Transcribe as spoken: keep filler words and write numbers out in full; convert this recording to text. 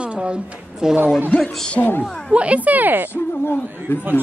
Time for our next song. What is it? Sing along if you